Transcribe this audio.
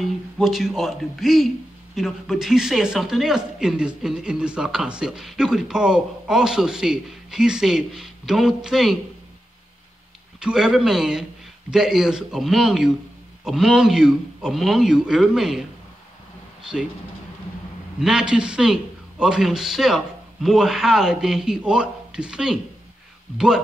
What you ought to be, you know. But he said something else in this concept. Look what Paul also said. He said, don't think to every man that is among you, every man, see, not to think of himself more highly than he ought to think, but